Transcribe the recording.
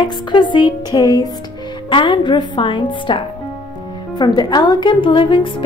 Exquisite taste and refined style. From the elegant living space.